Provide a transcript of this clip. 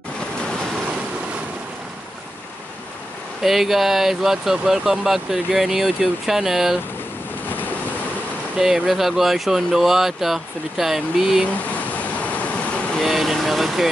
Hey guys, what's up? Welcome back to the Journey YouTube channel. Today I'm just going to show the water for the time being. Yeah, then I'm going to turn.